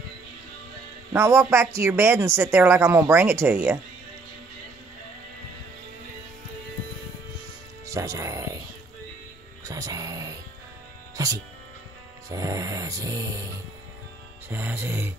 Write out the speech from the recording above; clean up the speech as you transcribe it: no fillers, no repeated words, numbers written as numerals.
Not walk back to your bed and sit there like I'm going to bring it to you. Sassy. Sassy. Sassy. Sassy. Sassy.